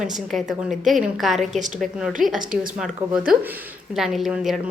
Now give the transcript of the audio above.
ಮೆಣಸಿನ್ಕಾಯಿ ತೊಗೊಂಡಿದ್ದೆ. ನಿಮ್ಮ ಖಾರಕ್ಕೆ ಎಷ್ಟು ಬೇಕು ನೋಡಿರಿ, ಅಷ್ಟು ಯೂಸ್ ಮಾಡ್ಕೋಬೋದು. ನಾನಿಲ್ಲಿ ಒಂದು ಎರಡು.